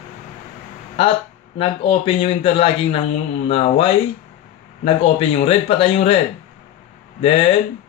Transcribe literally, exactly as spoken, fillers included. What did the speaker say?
At nag-open yung interlocking ng na Y, nag-open yung red, patay yung red. Then,